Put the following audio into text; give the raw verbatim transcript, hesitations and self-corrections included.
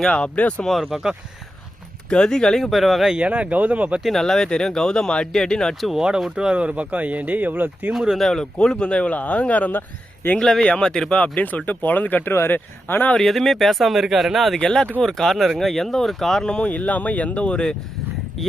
அப்படியே சும்மா ஒரு பக்கம் கதி கலங்கி போயிடுவாங்க. ஏன்னா கௌதமை பற்றி நல்லாவே தெரியும். கௌதம் அடி அடின்னு அடிச்சு ஓட விட்டுருவார் ஒரு பக்கம். ஏண்டி எவ்வளோ திமிரு இருந்தால், எவ்வளோ கொழுப்பு இருந்தால், எவ்வளோ அகங்காரம் இருந்தால் எங்களவே ஏமாத்திருப்பா அப்படின்னு சொல்லிட்டு பொழந்து கட்டுருவார். ஆனால் அவர் எதுவுமே பேசாமல் இருக்காருன்னா அதுக்கு எல்லாத்துக்கும் ஒரு காரணம் இருங்க. எந்த ஒரு காரணமும் இல்லாமல் எந்த ஒரு